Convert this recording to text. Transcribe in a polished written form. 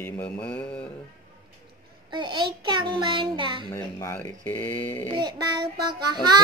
មើលមើល អីចង់មែនតា មានម៉ៅអីគេ មេបើពណ៌ក្រហម។